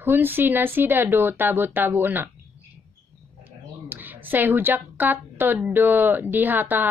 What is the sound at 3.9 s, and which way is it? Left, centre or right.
A woman's voice, right.